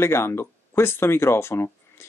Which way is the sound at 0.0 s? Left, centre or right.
Left.